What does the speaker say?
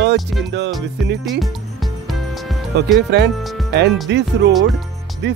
Church in the vicinity. Okay friend, and this road.